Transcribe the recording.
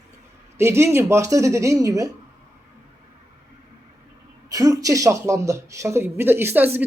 Dediğim gibi, başta da dediğim gibi Türkçe şahlandı. Şaka gibi. Bir de isterseniz bir